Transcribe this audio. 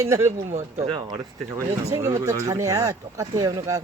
옛날에 보면 또. 맞아, 어렸을 때 정원이가 생긴 것도 자네야 똑같아요, 연우가.